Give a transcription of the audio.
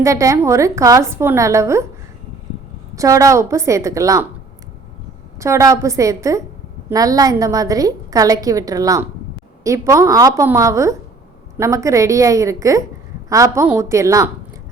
இந்த டைம் ஒரு 1/4 ஸ்பூன் அளவு சோடா உப்பு சேர்த்துக்கலாம். சோடா உப்பு சேர்த்து நல்லா இந்த மாதிரி கலக்கி விட்டுறலாம். இப்போ ஆப்ப மாவு நமக்கு ரெடியாக இருக்குது. ஆப்பம் ஊற்றிடலாம்.